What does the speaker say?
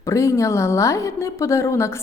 Прийняла лагідний подарунок.